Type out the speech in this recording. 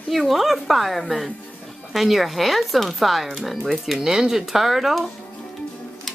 You are fireman. And you're a handsome fireman with your Ninja Turtle.